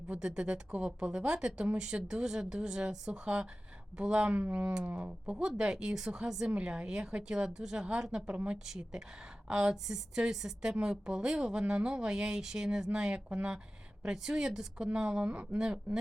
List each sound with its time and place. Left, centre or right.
0.1 s a woman's voice: centre
8.3 s speech: right
8.6 s a woman's voice: centre